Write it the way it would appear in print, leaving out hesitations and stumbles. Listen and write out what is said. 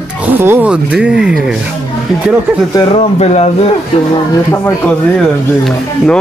Joder. Y creo que se te rompe la de esto, man. Ya está mal cocido encima. No.